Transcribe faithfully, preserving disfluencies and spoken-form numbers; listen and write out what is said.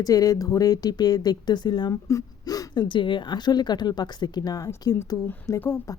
চেড়ে ধরে টিপে দেখতেছিলাম যে আসলে কাঁঠাল পাকছে কিনা, কিন্তু দেখো।